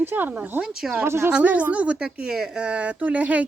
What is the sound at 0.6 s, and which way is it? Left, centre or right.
Speech, centre.